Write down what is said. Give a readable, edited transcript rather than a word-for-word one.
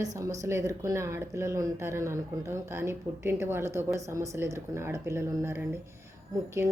సమస్యలు ఎదుర్కొనే ఆడపిల్లలు ఉంటారని అనుకుంటాం, కానీ పుట్టింటి వాళ్ళతో కూడా సమస్యలు ఎదుర్కొనే ఆడపిల్లలు ఉన్నారండి. ముఖ్యంగా.